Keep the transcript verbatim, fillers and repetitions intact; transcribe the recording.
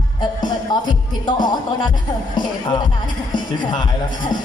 เออเอออ๋อผิดผิดโต๊ะอ๋อโต๊ะนั้นโอเคพูดตั้งนาน ชิบหายแล้ว